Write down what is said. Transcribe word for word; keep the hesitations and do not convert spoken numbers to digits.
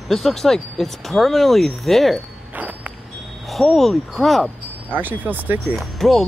This looks like it's permanently there. Holy crap. I actually feel sticky. Bro,